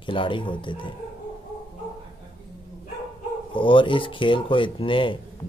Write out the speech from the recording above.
खिलाड़ी होते थे और इस खेल को इतने।